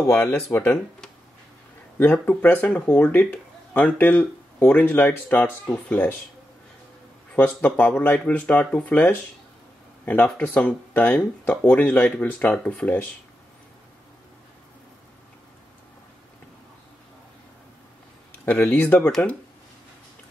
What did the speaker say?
Wireless button. You have to press and hold it until orange light starts to flash. First the power light will start to flash, and after some time the orange light will start to flash. Release the button.